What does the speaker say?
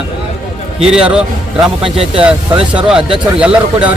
ಹಿರಿಯರು, ಗ್ರಾಮ ಪಂಚಾಯತ್ ಸದಸ್ಯರು, ಅಧ್ಯಕ್ಷರು ಎಲ್ಲರೂ ಕೂಡ.